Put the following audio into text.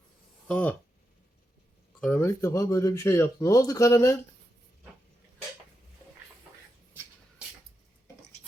Ha. Karamel ilk defa böyle bir şey yaptı. Ne oldu Karamel?